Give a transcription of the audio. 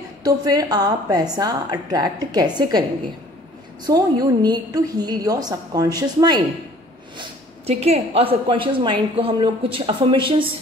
तो फिर आप पैसा अट्रैक्ट कैसे करेंगे? So you need to heal your subconscious mind, ठीक है। और सबकॉन्शियस माइंड को हम लोग कुछ अफर्मेशंस।